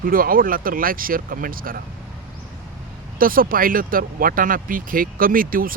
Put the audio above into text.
Video आवडला तर like, share, comments करा. तसं पाहिलं तर वाटाणा पीक हे कमी दिवसात.